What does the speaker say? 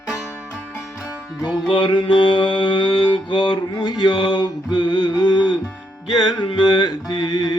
Yollarına kar mı yağdı, gelmedi.